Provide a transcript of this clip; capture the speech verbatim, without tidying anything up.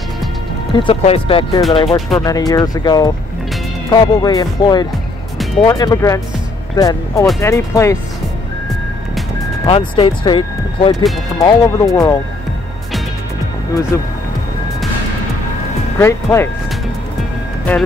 Pizza place back here that I worked for many years ago probably employed more immigrants than almost any place on State Street, employed people from all over the world. It was a great place. And